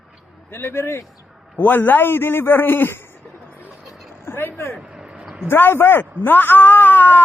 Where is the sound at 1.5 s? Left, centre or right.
Left.